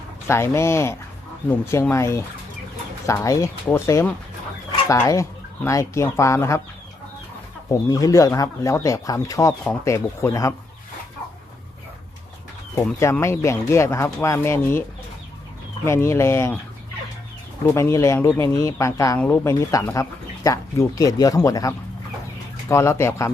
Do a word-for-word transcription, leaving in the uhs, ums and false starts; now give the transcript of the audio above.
สายแม่หนุ่มเชียงใหม่ สายโกเซม สายนายเกียงฟาร์มนะครับ ผมมีให้เลือกนะครับ แล้วแต่ความชอบของแต่บุคคลนะครับ ผมจะไม่แบ่งแยกนะครับ ว่าแม่นี้ แม่นี้แรง รูปแม่นี้แรง รูปแม่นี้ปานกลาง รูปแม่นี้ต่ำนะครับ จะอยู่เกรดเดียวทั้งหมดนะครับ ก็แล้วแต่ความ